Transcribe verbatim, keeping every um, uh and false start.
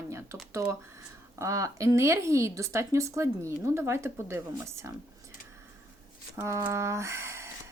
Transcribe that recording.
Тобто енергії достатньо складні. Ну, давайте подивимося. А,